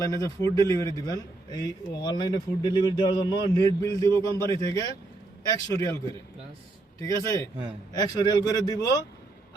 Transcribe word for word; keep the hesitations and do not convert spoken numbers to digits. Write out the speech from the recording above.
অনলাইনে যে food delivery দিবেন, এই অনলাইনে ফুড ডেলিভারি দেওয়ার জন্য নেট বিল দিব কোম্পানি থেকে একশো রিয়াল করে, ঠিক আছে? হ্যাঁ। একশো রিয়াল করে দিব।